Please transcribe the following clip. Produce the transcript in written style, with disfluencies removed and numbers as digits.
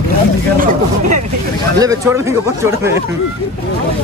ले बे, छोड़ में, छोड़ में।